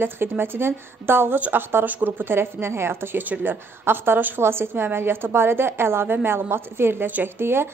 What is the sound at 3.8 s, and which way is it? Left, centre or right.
A woman's voice, right.